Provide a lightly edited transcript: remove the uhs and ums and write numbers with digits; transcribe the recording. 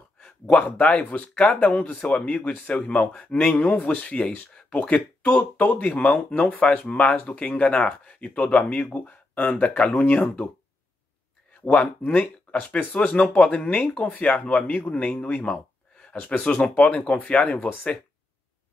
Guardai-vos cada um do seu amigo e de seu irmão, nenhum vos fieis, porque todo irmão não faz mais do que enganar, e todo amigo anda caluniando. As pessoas não podem nem confiar no amigo nem no irmão. As pessoas não podem confiar em você.